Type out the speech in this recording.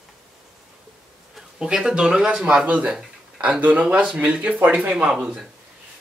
वो कहता है दोनों के पास मार्बल्स हैं एंड दोनों के पास मिलके 45 मार्बल्स हैं।